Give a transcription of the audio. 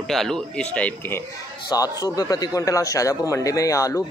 आलू इस टाइप के हैं। 700 रुपये प्रति क्विंटल आज शाजापुर मंडी में यह आलू।